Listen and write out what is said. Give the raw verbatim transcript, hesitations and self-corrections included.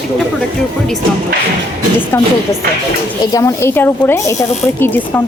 একটা প্রোডাক্টের উপর ডিসকাউন্ট হচ্ছে। ডিসকাউন্ট চলতেছে। এই যেমন এইটার উপরে, এটার উপরে কি ডিসকাউন্ট?